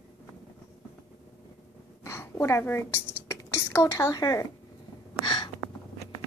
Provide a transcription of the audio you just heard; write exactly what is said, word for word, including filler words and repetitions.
Whatever, just, just go tell her.